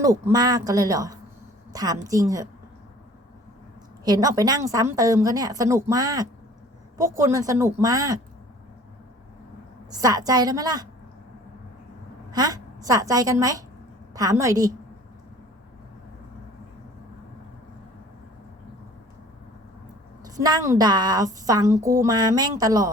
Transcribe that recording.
นุกมากกันเลยเหรอ ถามจริงเหอะ เห็นออกไปนั่งซ้ำเติมเขาเนี่ย สนุกมาก พวกคุณมันสนุกมาก สะใจแล้วไหมล่ะ ฮะ สะใจกันไหม ถามหน่อยดิ นั่งด่าฟังกูมาแม่งตลอด